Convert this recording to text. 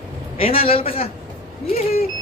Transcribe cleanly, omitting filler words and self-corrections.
Ayun na, lalabas na. Yee!